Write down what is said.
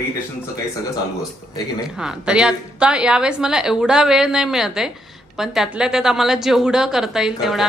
मेडिटेशनचं काही सगळं चालू असतं, हे की नाही? हा, तरी आता यावेळेस मला एवढा वेळ नाही मिळत आहे, पण त्यातल्या त्यात आम्हाला जेवढं करता येईल तेवढं.